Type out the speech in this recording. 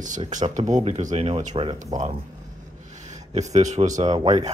It's acceptable because they know it's right at the bottom. If this was a white